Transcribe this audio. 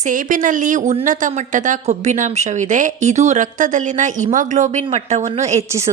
ಸೇಬಿನಲ್ಲಿ ಉನ್ನತ ಮಟ್ಟದ ಕೊಬ್ಬಿನಾಂಶವಿದೆ. ಇದು ರಕ್ತದಲ್ಲಿನ ಹಿಮೋಗ್ಲೋಬಿನ್ ಮಟ್ಟವನ್ನು ಹೆಚ್ಚಿಸುತ್ತದೆ.